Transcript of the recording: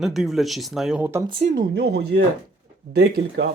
Не дивлячись на його там ціну, в нього є декілька.